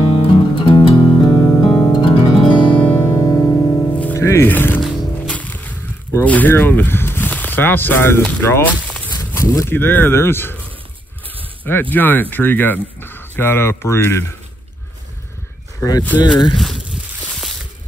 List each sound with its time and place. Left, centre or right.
0.0 s music: centre
2.7 s music: centre
11.6 s speech: centre
15.8 s speech: centre
16.5 s a sound: centre